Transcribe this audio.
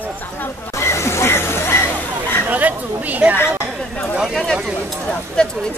我在煮米啊！再煮一次啊，再煮一次。